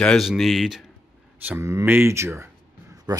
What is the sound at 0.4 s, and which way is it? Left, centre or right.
Speech, centre.